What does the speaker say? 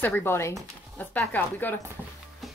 Everybody. Let's back up. We gotta.